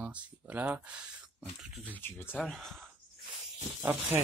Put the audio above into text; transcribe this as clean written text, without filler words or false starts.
Voilà, un tout petit peu de sable. Après,